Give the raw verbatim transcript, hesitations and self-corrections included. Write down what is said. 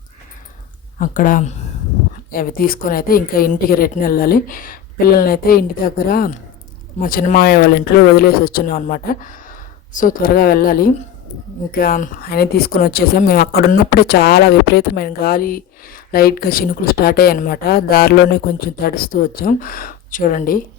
అక్కడ అవి తీసుకొని అయితే ఇంకా ఇంటికి రిటర్న్ వెళ్ళాలి. పిల్లల్ని అయితే ఇంటి దగ్గర మా చిన్న మామయ్య వాళ్ళ ఇంట్లో వదిలేసి వచ్చున్నాం అనమాట. సో త్వరగా వెళ్ళాలి. ఇంకా ఆయన తీసుకొని వచ్చేసాం. మేము అక్కడ ఉన్నప్పుడే చాలా విపరీతమైన గాలి, లైట్గా చినుకులు స్టార్ట్ అయ్యాయి అనమాట. దారిలోనే కొంచెం తడుస్తూ వచ్చాం చూడండి.